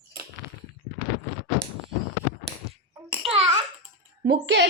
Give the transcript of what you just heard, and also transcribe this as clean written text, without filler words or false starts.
ముక్కే.